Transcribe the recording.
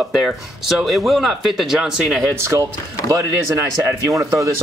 Up there. So it will not fit the John Cena head sculpt, but it is a nice hat. If you want to throw this